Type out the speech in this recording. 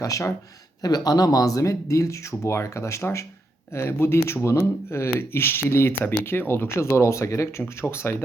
Arkadaşlar tabii ana malzeme dil çubuğu arkadaşlar. Bu dil çubuğunun işçiliği tabii ki oldukça zor olsa gerek. Çünkü çok sayıda.